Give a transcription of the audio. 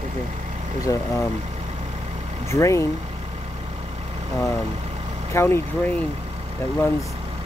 There's a drain, county drain that runs.